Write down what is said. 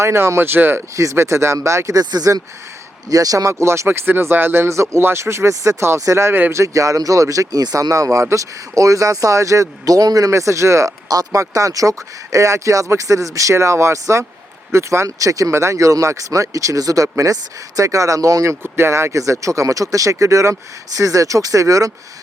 Aynı amacı hizmet eden, belki de sizin yaşamak, ulaşmak istediğiniz hayallerinize ulaşmış ve size tavsiyeler verebilecek, yardımcı olabilecek insanlar vardır. O yüzden sadece doğum günü mesajı atmaktan çok eğer ki yazmak istediğiniz bir şeyler varsa lütfen çekinmeden yorumlar kısmına içinizi dökmeniz. Tekrardan doğum günümü kutlayan herkese çok ama çok teşekkür ediyorum. Sizleri çok seviyorum.